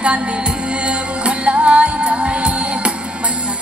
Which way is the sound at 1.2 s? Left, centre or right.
Right.